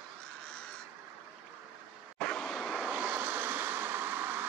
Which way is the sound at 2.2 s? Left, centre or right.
Centre.